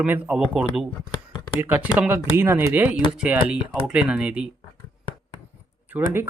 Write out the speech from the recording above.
అవ్వకూడదు. మీరు ఖచ్చితంగా గ్రీన్ అనేది యూజ్ చేయాలి అవుట్లైన్ అనేది. చూడండి.